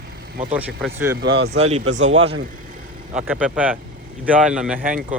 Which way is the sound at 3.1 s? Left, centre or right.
Centre.